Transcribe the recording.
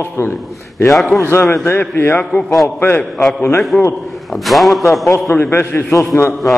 Апостоли. Яков Зеведеев и Яков Алфеев. Ако някой от двамата апостоли беше Исус.